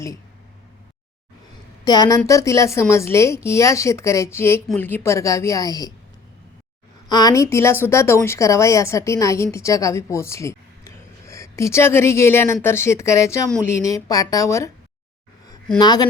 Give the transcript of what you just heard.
त्यानंतर तिला समजले की या शेतकऱ्याची एक मुलगी परगावी आहे आणि तिलासुद्धा दंश करावा यासाठी नागिन तिच्या गावी पोहोचली. तिच्या घरी गेल्यानंतर शेतकऱ्याच्या मुलीने पाटावर नाग.